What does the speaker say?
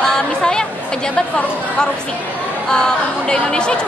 Misalnya pejabat korupsi, pemuda Indonesia.